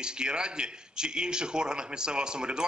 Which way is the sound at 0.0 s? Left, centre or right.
Right.